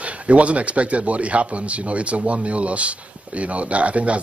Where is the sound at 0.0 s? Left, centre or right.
Right.